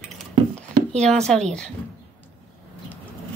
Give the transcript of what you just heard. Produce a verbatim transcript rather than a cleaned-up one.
Y lo vamos a abrir.